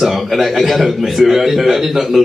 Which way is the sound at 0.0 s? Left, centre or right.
Centre.